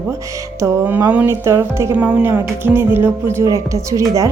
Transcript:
তো মামুনির তরফ থেকে মামুনি আমাকে কিনে দিল পুজোর একটা চুড়িদার।